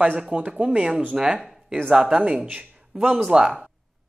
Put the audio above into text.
Faz a conta com menos, né? Exatamente. Vamos lá.